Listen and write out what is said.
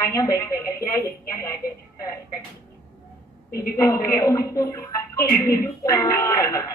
Baik-baik aja, jadinya nggak ada infeksinya. Juga Oke, untuk ini juga.